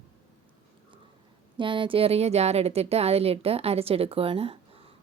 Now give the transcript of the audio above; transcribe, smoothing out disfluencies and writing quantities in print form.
ഞാൻ ചെറിയ ജാറെടുത്തിട്ട് അതിലിട്ട് അരച്ചെടുക്കുവാണ്.